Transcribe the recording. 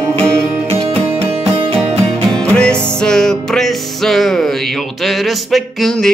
Presă, presă, eu te respect când.